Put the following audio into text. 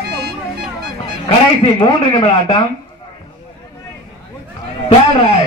கடைசி 3 நிமிட ஆட்டம்.